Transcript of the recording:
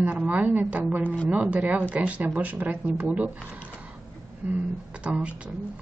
Нормальный, так более-менее. Но дырявый, конечно, я больше брать не буду, потому что